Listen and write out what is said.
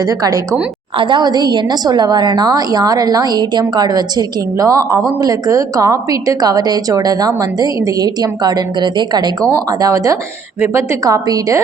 கிடைக்கும். அதாவது என்ன சொல்ல வரேன்னா, யாரெல்லாம் ஏடிஎம் கார்டு வச்சுருக்கீங்களோ அவங்களுக்கு காப்பீட்டு கவரேஜோடு தான் வந்து இந்த ஏடிஎம் கார்டுங்கிறதே கிடைக்கும். அதாவது விபத்து காப்பீடு.